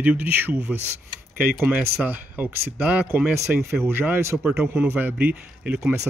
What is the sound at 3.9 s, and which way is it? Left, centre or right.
Speech, right.